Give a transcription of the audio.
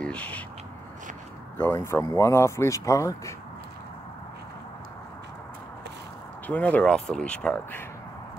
Going from one off-leash park to another off-the-leash park.